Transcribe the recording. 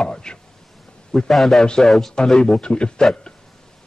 We find ourselves unable to effect.